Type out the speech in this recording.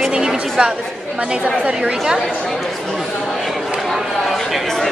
Anything you can tease about this Monday's episode of Eureka?